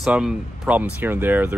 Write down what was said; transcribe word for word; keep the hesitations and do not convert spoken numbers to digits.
Some problems here and there.